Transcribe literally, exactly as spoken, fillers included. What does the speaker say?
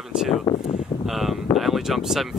Two. Um, I only jumped seven.